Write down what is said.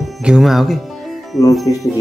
घिउमा हो कि?